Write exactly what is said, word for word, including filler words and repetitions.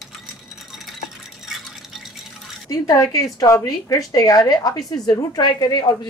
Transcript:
तीन तरह के स्ट्रॉबेरी क्रश तैयार है। आप इसे ज़रूर ट्राई करें और मुझे।